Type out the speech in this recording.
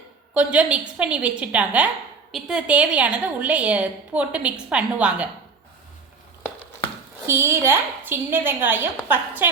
கொஞ்சம் மிக்ஸ் பண்ணி வச்சுட்டாங்க. வித்து தேவையானதை உள்ளே போட்டு மிக்ஸ் பண்ணுவாங்க. கீரை, சின்ன வெங்காயம், பச்சை.